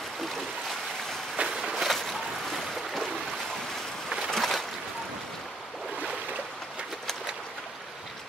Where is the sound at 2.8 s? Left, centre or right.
Centre.